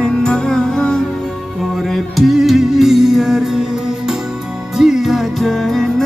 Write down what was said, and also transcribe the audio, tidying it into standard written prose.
ना और पिया रे, जिया जाए।